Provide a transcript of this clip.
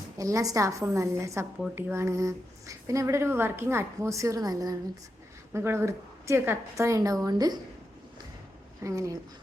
എല്ലാ സ്റ്റാഫും നല്ല സപ്പോർട്ടീവാണ്. പിന്നെ ഇവിടെ ഒരു വർക്കിംഗ് അറ്റ്മോസ്ഫിയർ നല്ലതാണ്. മീൻസ് നമുക്കിവിടെ വൃത്തിയൊക്കെ അത്രയും ഉണ്ടാവുകൊണ്ട് അങ്ങനെയാണ്.